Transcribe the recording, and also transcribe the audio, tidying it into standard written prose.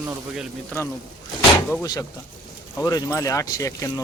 रुपये गेले मित्रांनो, बघू शकता. अवरेज माल आहे 891.